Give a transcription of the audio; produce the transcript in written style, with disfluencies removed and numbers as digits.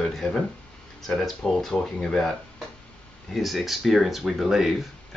Heaven. So that's Paul talking about his experience, we believe,